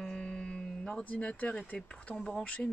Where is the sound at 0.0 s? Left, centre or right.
Centre.